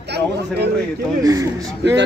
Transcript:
Vamos a hacer un reggaetón.